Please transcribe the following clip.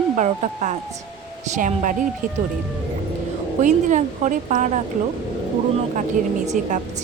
12টা 5, শ্যামবাড়ির ভেতরে। ঐন্দ্রিলা ঘরে পা রাখল। পুরনো কাঠের মেঝে কাঁপছে।